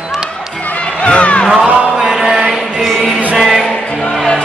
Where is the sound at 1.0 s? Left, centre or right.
Left.